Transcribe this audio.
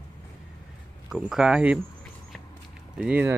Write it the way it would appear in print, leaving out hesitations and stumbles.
Cũng khá hiếm. Tự nhiên là.